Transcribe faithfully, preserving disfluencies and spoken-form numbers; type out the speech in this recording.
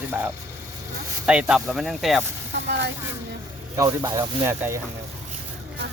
สิบบาทครับ ไตตับแล้วมันยังแซ่บ ทำอะไรกินเนี่ย เก้าสิบบาทครับเนื้อไก่หั่นครับ